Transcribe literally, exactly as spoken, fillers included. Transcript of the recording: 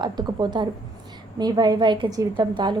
అతుక్కుపోతారు. మీ వైవాహిక జీవితం తాలూకు.